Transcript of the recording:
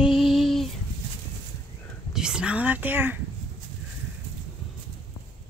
Do you smell them up there?